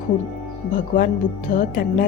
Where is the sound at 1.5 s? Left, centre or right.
Left.